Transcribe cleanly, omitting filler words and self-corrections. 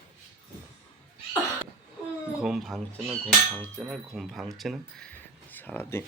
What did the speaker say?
ঘুম ভাঙছে না, ঘুম ভাঙছে না, ঘুম ভাঙছে না সারাদিন।